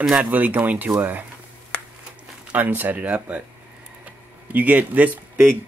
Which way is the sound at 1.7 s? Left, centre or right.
Left.